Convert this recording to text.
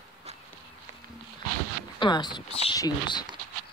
Oh, stupid shoes.